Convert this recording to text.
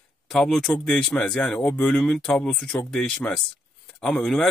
Tablo çok değişmez. Yani o bölümün tablosu çok değişmez. Ama üniversite